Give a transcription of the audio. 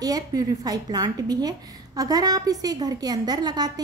Air purify plant भी है। अगर आप इसे घर के अंदर लगाते